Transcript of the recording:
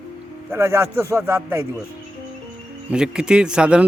त्याला जास्त सुद्धा जात नाही दिवस. म्हणजे किती साधारण?